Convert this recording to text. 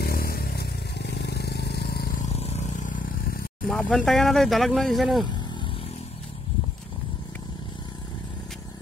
Mabantayan na tayo, dalag na isa na.